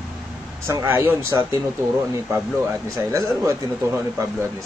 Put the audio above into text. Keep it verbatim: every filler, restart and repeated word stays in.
Sang-ayon sa tinuturo ni Pablo at ni Silas. Ano ba tinuturo ni Pablo at ni